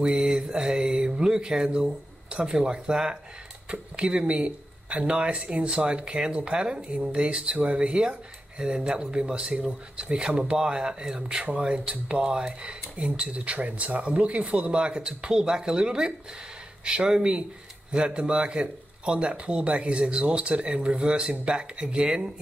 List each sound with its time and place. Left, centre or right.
0.0 s a man's voice: centre
11.7 s speech: right
12.2 s a man's voice: right